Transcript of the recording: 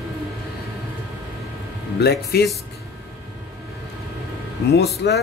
Black Fisk, Mosler.